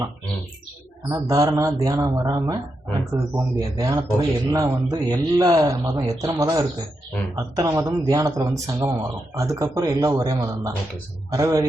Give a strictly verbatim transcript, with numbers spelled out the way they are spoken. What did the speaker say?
ம். ஆனால் தாரணா தியானம் வராமல் அடுத்தது போக முடியாது. தியானத்தில் எல்லாம் வந்து எல்லா மதம், எத்தனை மதம் இருக்குது, ம். அத்தனை மதமும் தியானத்தில் வந்து சங்கமம் வரும். அதுக்கப்புறம் எல்லாம் ஒரே மதம் தான். Okay sir. வர வழி.